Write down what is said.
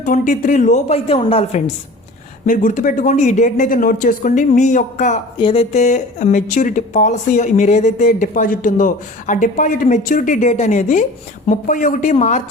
23 లోపు అయితే ఉండాలి ఫ్రెండ్స్. మీరు గుర్తుపెట్టుకోండి, ఈ డేట్ని అయితే నోట్ చేసుకోండి. మీ యొక్క ఏదైతే మెచ్యూరిటీ పాలసీ, మీరు ఏదైతే డిపాజిట్ ఉందో ఆ deposit maturity date అనేది 31 మార్చ్.